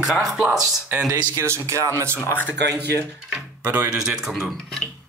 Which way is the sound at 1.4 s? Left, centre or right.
Right.